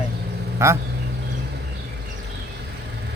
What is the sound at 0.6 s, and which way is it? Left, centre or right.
Speech, centre.